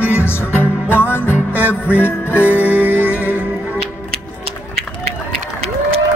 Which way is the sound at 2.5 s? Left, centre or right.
Right.